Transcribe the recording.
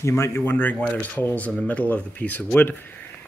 You might be wondering why there's holes in the middle of the piece of wood.